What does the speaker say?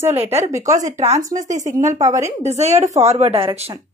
Isolator because it transmits the signal power in desired forward direction.